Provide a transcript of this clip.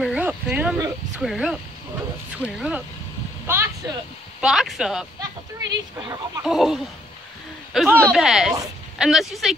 Square up, fam. Square up. Square up. Box up. Box up. That's a 3D square. Oh my. Oh. Those are the best. Unless you say